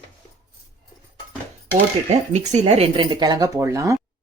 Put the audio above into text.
போட்டுட்டு மிக்சியில் ரெண்டு ரெண்டு கிழங்க போடலாம்.